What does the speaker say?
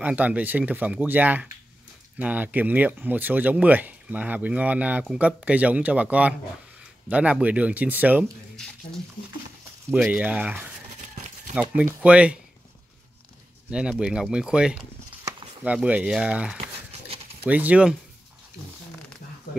An toàn vệ sinh thực phẩm quốc gia là kiểm nghiệm một số giống bưởi mà Hà Bưởi Ngon cung cấp cây giống cho bà con. Đó là bưởi đường chín sớm, bưởi Ngọc Minh Khuê, đây là bưởi Ngọc Minh Khuê và bưởi Quế Dương.